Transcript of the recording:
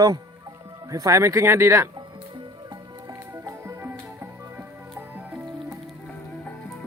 ลง ให้ไฟมันขึ้นงานดีแล้ว